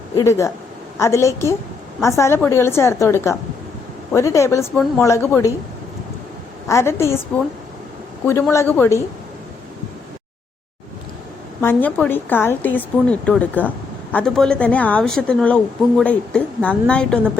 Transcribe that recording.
ഇടുക. അതിലേക്ക് മസാലപ്പൊടികൾ ചേർത്ത് കൊടുക്കാം. 1 ടേബിൾ സ്പൂൺ മുളക് പൊടി, അര ടീസ്പൂൺ കുരുമുളക് പൊടി, മഞ്ഞൾപ്പൊടി 1/4 ടീസ്പൂൺ ഇട്ട് കൊടുക്കുക. അതുപോലെ തന്നെ ആവശ്യത്തിനുള്ള ഉപ്പും കൂടെ ഇട്ട് നന്നായിട്ടൊന്ന്